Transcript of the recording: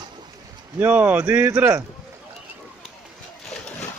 Nyo, di tra.